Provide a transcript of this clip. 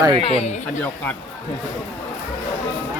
ไร่คน อันเดียวกัน